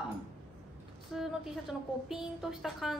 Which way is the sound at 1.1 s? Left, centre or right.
Centre.